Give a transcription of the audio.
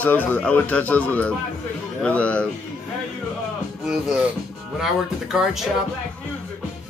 I wouldn't touch those with a. When I worked at the card shop,